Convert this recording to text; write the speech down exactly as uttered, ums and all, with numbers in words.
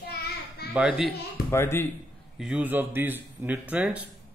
By the by the use of these nutrients.